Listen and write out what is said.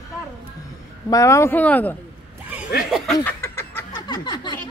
Vaya, vamos con otro.